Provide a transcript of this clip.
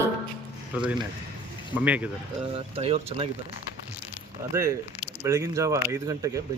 Brother, ಏನಾಯ್ತು? Mummy ಆಗಿದ್ದಾರೆ. ತಾಯಿಯವ್ರು ಚೆನ್ನಾಗಿದ್ದಾರೆ. ಅದೇ ಬೆಳಗಿನ ಜಾವ 5 ಗಂಟೆಗೆ.